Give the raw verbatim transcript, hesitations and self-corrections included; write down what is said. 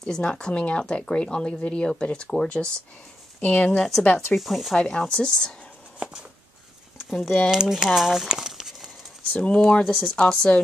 Is not coming out that great on the video, but it's gorgeous. And that's about three point five ounces. And then we have some more. This is also